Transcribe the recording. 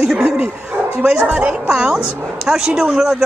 Beauty. She weighs about 8 pounds. How's she doing with